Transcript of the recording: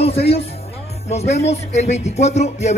Todos ellos, nos vemos el 24 de abril.